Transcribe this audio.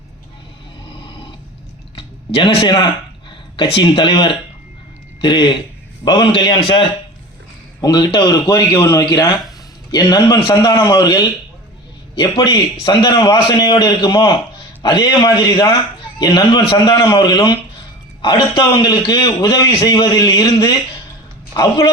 ஜனசேனா கட்சியின் தலைவர் திரு பவன் கல்யாண் சார், உங்ககிட்ட ஒரு கோரிக்கை ஒன்று வைக்கிறேன். என் நண்பன் சந்தானம் அவர்கள் எப்படி சந்தனம் வாசனையோடு இருக்குமோ அதே மாதிரி தான் என் நண்பன் சந்தானம் அவர்களும் அடுத்தவங்களுக்கு உதவி செய்வதில் இருந்து அவ்வளோ.